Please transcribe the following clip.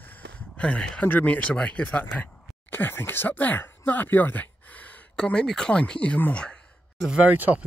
Anyway, 100 metres away, if that now. Okay, I think it's up there. Not happy, are they? Got to make me climb even more. The very top of